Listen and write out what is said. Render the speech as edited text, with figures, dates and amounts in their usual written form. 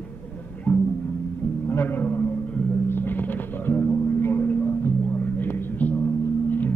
I never know what I'm going to do. I just have to think about it. I've only recorded about 482 songs.